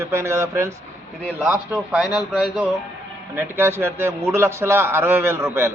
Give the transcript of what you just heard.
చెప్పాను కదా ఫ్రెండ్స్, ఇది last final price net cash కడితే 3,60,000 రూపాయలు.